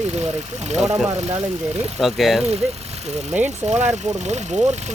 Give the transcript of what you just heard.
இது வரைக்கும் மோடமாக இருந்தாலும் சரி, இது மெயின் சோலார் போடும்போது போர்.